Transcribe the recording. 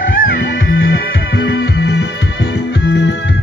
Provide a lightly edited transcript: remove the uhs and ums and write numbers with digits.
(no speech)